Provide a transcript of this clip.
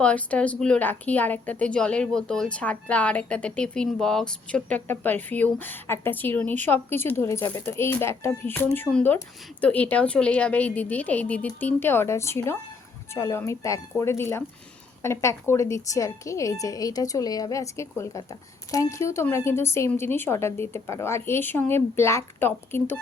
Purse টার্সগুলো রাখি, আর একটাতে জলের বোতল, ছাতা, আর একটাতে টিফিন বক্স, ছোট্ট একটা পারফিউম, একটা চিরুনি, সব কিছু ধরে যাবে। তো এই ব্যাগটা ভীষণ সুন্দর, তো এটাও চলে যাবে এই দিদির। এই দিদির তিনটে অর্ডার ছিল। চলো আমি প্যাক করে দিলাম, মানে প্যাক করে দিচ্ছি আর কি। এই যে এইটা চলে যাবে আজকে কলকাতা। Thank you. তোমরা কিন্তু সেম জিনিস অর্ডার দিতে পারো। আর এর সঙ্গে ব্ল্যাক টপ কিন্তু।